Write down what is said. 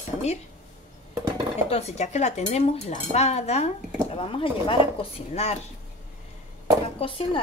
Mire. Entonces, ya que la tenemos lavada, la vamos a llevar a cocinar. A cocinar.